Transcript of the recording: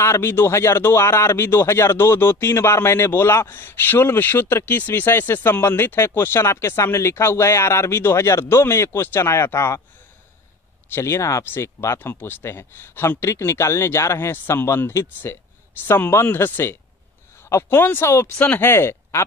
RRB 2002, RRB 2002, 2-3 बार मैंने बोला। शुल्ब सूत्र किस विषय से संबंधित है, क्वेश्चन आपके सामने लिखा हुआ है। RRB 2002 में ये क्वेश्चन आया था। चलिए ना आपसे एक बात हम पूछते हैं, हम ट्रिक निकालने जा रहे हैं संबंधित से, संबंध से। अब कौन सा ऑप्शन है? आप